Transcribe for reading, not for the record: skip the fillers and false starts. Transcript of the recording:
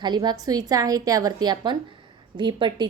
खाली भाग सुईचा आहे, त्यावरती आपण व्ही पट्टी.